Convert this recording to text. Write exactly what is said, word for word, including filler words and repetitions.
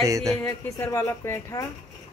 ये है केसर वाला पेठा।